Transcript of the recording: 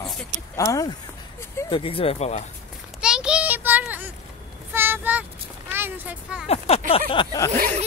Ah, então o que que você vai falar? Tem que ir, por favor. Ai, não sei o que falar.